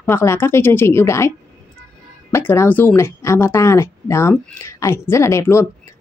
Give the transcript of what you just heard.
Hoặc là các cái chương trình ưu đãi, background zoom này, avatar này, đó, ảnh rất là đẹp luôn.